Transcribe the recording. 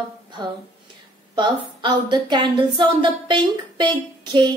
P. Puff out the candles on the pink pig cake.